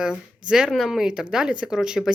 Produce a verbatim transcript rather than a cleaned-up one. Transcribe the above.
зернами і так далі. Це, коротше,